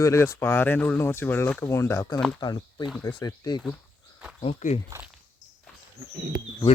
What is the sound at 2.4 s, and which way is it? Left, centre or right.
Speech, left.